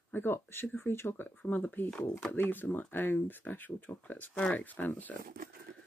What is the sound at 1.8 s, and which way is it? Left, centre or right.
Speech, centre.